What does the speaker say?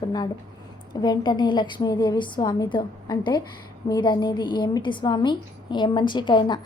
వెంటనే లక్ష్మీదేవి స్వామితో, అంటే మీరనేది ఏమిటి స్వామి? ఏ మనిషికైనా.